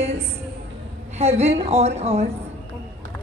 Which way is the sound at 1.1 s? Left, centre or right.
Right.